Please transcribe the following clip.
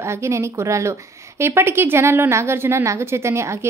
అక్కినేని కుర్రాళ్ళు. ఇప్పటికీ జనాల్లో నాగార్జున, నాగచైతన్య, అఖిల్.